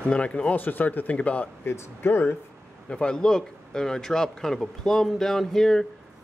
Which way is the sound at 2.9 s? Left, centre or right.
Centre.